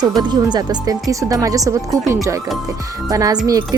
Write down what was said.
सोबत घेऊन जात असते आणि तीसुद्धा माझ्यासोबत खूप एन्जॉय करते. पण आज मी एकटी.